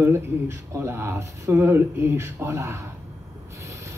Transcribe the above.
És alá, föl és alá.